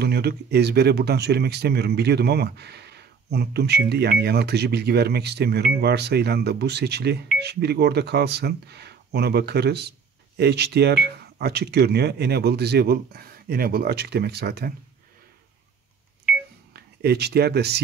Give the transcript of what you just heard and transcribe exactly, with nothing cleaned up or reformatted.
Kullanıyorduk. Ezbere buradan söylemek istemiyorum. Biliyordum ama unuttum şimdi. Yani yanıltıcı bilgi vermek istemiyorum. Varsayılan da bu seçili. Şimdilik orada kalsın. Ona bakarız. H D R açık görünüyor. Enable, disable, enable açık demek zaten. H D R da.